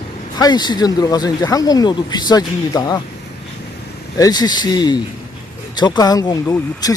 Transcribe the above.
하이 시즌 들어가서 이제 항공료도 비싸집니다. LCC 저가 항공도 6,